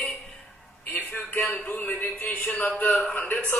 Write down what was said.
If you can do meditation after hundreds of